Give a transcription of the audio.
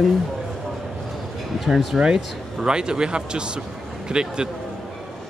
It turns right. Right, we have to click the.